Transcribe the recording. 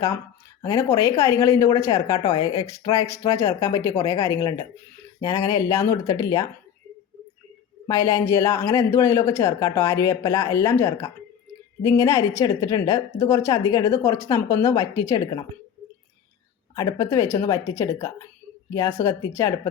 അങ്ങനെ കുറേ കാര്യങ്ങൾ ഇതിന്റെ കൂടെ ചേർക്കാം കേട്ടോ. എക്സ്ട്രാ എക്സ്ട്രാ ചേർക്കാൻ പറ്റിയ കുറേ കാര്യങ്ങളുണ്ട്. ഞാനങ്ങനെ എല്ലാം ഒന്നും എടുത്തിട്ടില്ല. മൈലാഞ്ചി ഇല അങ്ങനെ എന്ത് വേണമെങ്കിലുമൊക്കെ ചേർക്കാം കേട്ടോ. ആര്യവേപ്പില എല്ലാം ചേർക്കാം. ഇതിങ്ങനെ അരിച്ചെടുത്തിട്ടുണ്ട്. ഇത് കുറച്ച് അധികം ഉണ്ട്. ഇത് കുറച്ച് നമുക്കൊന്ന് വറ്റിച്ചെടുക്കണം. അടുപ്പത്ത് വെച്ചൊന്ന് വറ്റിച്ചെടുക്കുക. ഗ്യാസ് കത്തിച്ച് അടുപ്പത്ത്.